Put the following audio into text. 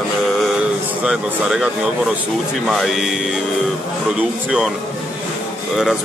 Zajedno sa regatnim odborom, sucima i produkcijom.